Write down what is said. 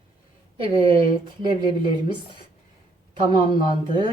Evet, leblebilerimiz tamamlandı.